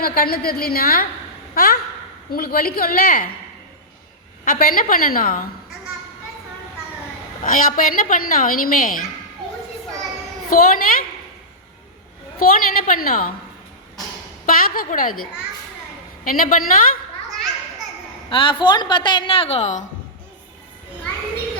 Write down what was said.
கண்ணு தெரியலனா உங்களுக்கு வலிக்கும்ல? அப்போ என்ன பண்ணணும்? அப்போ என்ன பண்ணணும்? இனிமே ஃபோன் என்ன பண்ணணும்? பார்க்கக்கூடாது. என்ன பண்ணணும்? ஃபோன் பார்த்தா என்ன ஆகும்?